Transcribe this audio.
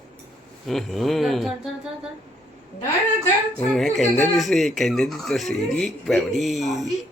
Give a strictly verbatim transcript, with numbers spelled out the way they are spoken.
হুম হুম। ধর ধর ধর ধর। ধর ধর। কান্দা দিছে, কান্দা দিতেছে রি বাবরি।